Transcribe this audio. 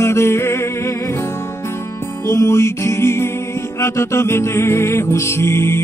で思い切り温めてほしい。